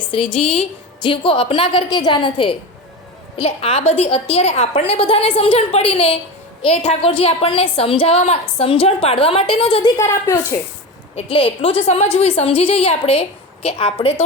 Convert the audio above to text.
શ્રીજી જીવ કો અપના કરકે જાનત હે. એટલે આ બધી અત્યારે આપણને બધાને સમજણ પડીને એ ઠાકોરજી આપણને સમજાવવામાં, સમજણ પાડવા માટેનો જ અધિકાર આપ્યો છે. એટલે એટલું જ સમજી જઈએ આપણે કે આપણે તો.